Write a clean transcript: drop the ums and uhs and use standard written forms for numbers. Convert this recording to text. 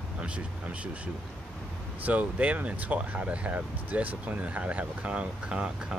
I'm shooting. So they haven't been taught how to have discipline and how to have a